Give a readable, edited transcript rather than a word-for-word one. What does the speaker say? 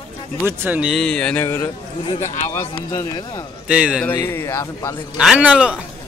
बुझ्छ नि होइन गुरु? गुरुको आवाज हुन्छ नि होइन? त्यही त नि। आफ्नो पालेको। हान्न लो।